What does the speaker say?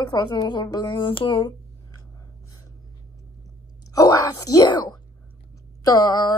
Who asked you?